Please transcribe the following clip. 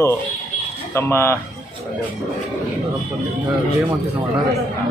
ತಮ್ಮ.